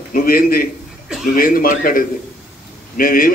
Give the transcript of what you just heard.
నువ్వేంది మాట్లాడేది? మేమేమి?